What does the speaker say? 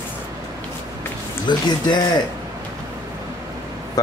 Look at that.